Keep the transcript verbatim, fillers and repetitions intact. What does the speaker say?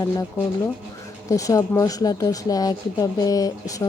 রান্না করলো। তো সব মশলা টশলা একইভাবে সব।